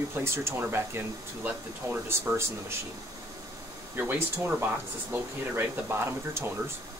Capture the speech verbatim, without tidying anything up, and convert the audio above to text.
You place your toner back in to let the toner disperse in the machine. Your waste toner box is located right at the bottom of your toners.